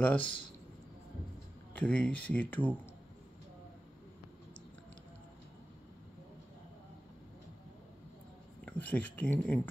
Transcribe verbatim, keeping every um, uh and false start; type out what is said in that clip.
Plus three C two to sixteen into.